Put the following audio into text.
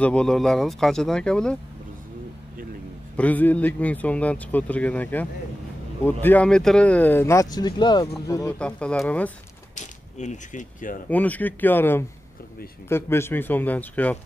Zaborlarimiz qanchadan aka bular? 150 ming. 150 ming so'mdan chiqib o'tirgan ekan. Bu diametri nechiliklar 150 taxtalarimiz? 13 ga 2,5. 13 ga 2,5. 45 ming. 45 ming so'mdan chiqyapti.